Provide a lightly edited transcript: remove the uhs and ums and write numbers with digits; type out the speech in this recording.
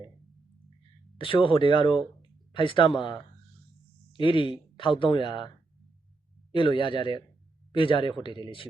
တချို့ဟိုတယ်ကတော့ 5 star မှာ AED 1300 အေလိုရကြတဲ့ ပေးကြတဲ့ ဟိုတယ်တွေလည်း ရှိ